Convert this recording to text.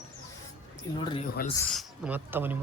ಇಲ್ಲಿ ನೋಡ್ರಿ ಹೊಲ್ಸ್ ಮತ್ತೆ ಮನೆ.